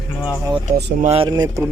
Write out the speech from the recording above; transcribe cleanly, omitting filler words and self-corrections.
Mga ka-auto, so maaari may problema.